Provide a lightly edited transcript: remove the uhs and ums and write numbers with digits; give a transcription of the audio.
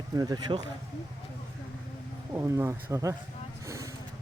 Da çok. Ondan sonra.